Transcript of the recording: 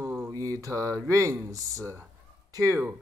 It rains. 2.